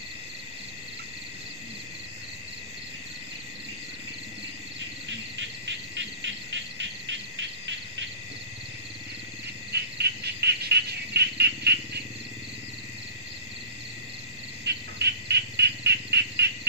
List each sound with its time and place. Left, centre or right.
5.7 s insect: right
9.7 s bird: right
14.6 s bird: right